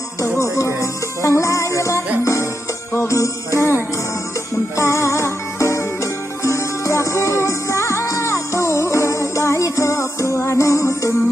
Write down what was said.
ตัวตั้งหลายวัน โควิดมา น้ำตา อยากรักษาตัวหลายครอบครัวนั่งซึม